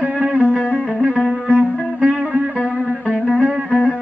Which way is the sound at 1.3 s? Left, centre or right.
Right.